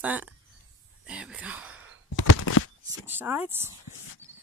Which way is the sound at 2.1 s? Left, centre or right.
Left.